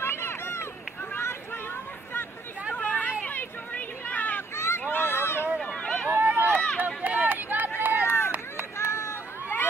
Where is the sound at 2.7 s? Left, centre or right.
Left.